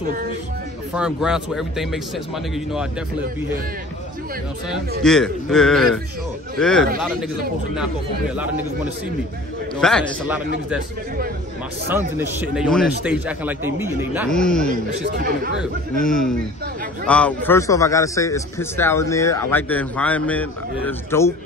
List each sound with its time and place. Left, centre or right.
0.9 s speech: centre
5.0 s speech: centre
9.8 s speech: centre
12.2 s speech: centre
14.7 s a man's voice: right
16.0 s a man's voice: centre